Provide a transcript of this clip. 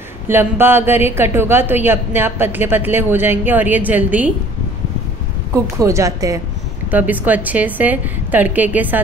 लंबा अगर ये कट होगा तो ये अपने आप पतले पतले हो जाएंगे और ये जल्दी कुक हो जाते हैं। तो अब इसको अच्छे से तड़के के साथ।